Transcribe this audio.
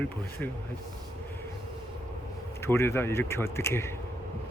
보세요. 돌에다 이렇게 어떻게.